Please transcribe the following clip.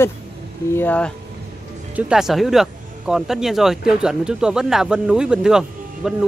Thì chúng ta sở hữu được. Còn tất nhiên rồi, tiêu chuẩn của chúng tôi vẫn là vân núi bình thường, vân núi.